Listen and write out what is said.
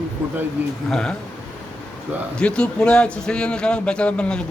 কোটায় দিয়েছিল। হ্যাঁ, যেহেতু পড়ে আছে সেই জন্য কেন বেচারা।